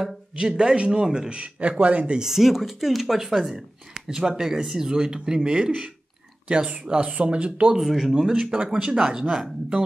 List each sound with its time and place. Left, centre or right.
0.4 s speech: centre
1.3 s speech: right
2.1 s speech: centre
7.8 s speech: centre